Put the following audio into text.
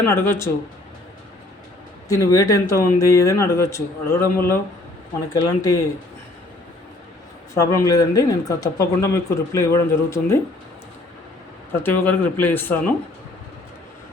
అడగచ్చు, దీని వెయిట్ ఎంత ఉంది ఏదైనా అడగచ్చు. అడగడం వల్ల మనకు ఎలాంటి ప్రాబ్లం లేదండి. నేను తప్పకుండా మీకు రిప్లై ఇవ్వడం జరుగుతుంది. ప్రతి ఒక్కరికి రిప్లై ఇస్తాను.